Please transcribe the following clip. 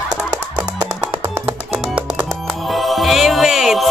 Evet.